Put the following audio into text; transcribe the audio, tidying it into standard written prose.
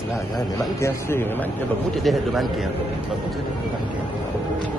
La, men mannken an cheri, men mannken, ban m moute dèyè do mannken an. Ban m moute dèyè do mannken an.